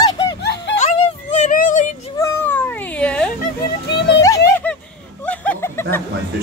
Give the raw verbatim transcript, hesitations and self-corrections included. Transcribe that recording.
I was literally dry. I'm gonna pee my pants. Welcome back, my fish.